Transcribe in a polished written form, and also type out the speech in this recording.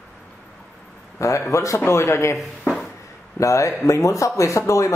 Đấy, vẫn sấp đôi cho anh em. Đấy, mình muốn sóc về sấp đôi mà.